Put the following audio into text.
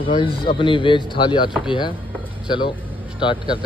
Guys अपनी veg थाली आ चुकी है, चलो स्टार्ट करते।